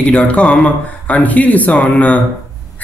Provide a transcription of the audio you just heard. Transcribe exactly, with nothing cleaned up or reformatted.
dot com, and here is on uh,